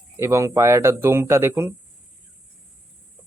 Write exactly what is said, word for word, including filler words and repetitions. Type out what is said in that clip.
এবং পায়রাটার দমটা দেখুন।